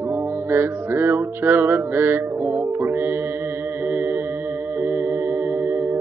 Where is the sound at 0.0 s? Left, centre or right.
Right.